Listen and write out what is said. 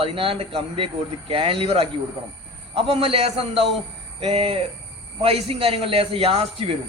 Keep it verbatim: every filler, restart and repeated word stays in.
പതിനാറിന്റെ കമ്പിയൊക്കെ കൊടുത്ത് കാൻലിവർ ആക്കി കൊടുക്കണം. അപ്പം നമ്മൾ ലേസം എന്താവും, പൈസയും കാര്യങ്ങളും ലേസം യാസ്റ്റി വരും.